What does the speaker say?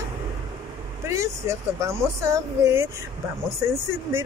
Precioso. Vamos a ver, vamos a encender.